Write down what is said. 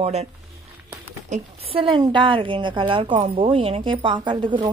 Border எக்ஸலண்ட்டாக இருக்குது. இந்த கலர் காம்போ எனக்கே பார்க்கறதுக்கு.